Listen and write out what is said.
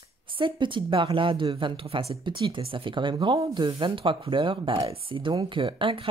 Cette petite barre-là de 23, enfin cette petite, ça fait quand même grand, de 23 couleurs, bah, c'est donc un